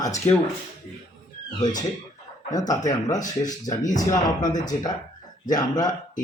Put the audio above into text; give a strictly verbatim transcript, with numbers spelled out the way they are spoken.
আজকেও হয়েছে। হ্যাঁ, তাতে আমরা শেষ জানিয়েছিলাম আপনাদের যেটা, যে আমরা।